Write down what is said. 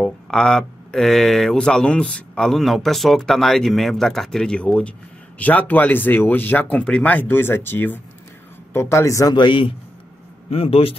Os alunos não, o pessoal que está na área de membro da carteira de hold, já atualizei hoje, já comprei mais dois ativos, totalizando aí 1, 2,